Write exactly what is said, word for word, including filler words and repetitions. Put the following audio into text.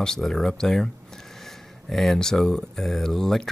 That are up there. And so uh, electric.